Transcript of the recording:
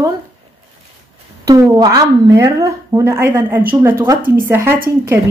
تعمر، هنا أيضا الجملة تغطي مساحات كبيرة.